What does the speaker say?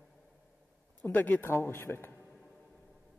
Und er geht traurig weg.